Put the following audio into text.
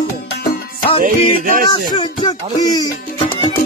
Sanki Değil, dersin. Ki.